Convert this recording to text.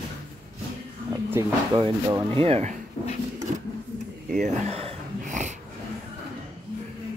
Things going down here. Yeah.